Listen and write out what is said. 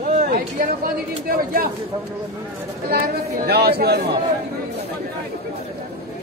IPL में कौन सी team थे भैया? जाओ।